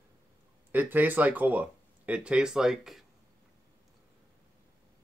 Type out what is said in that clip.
It tastes like cola. It tastes like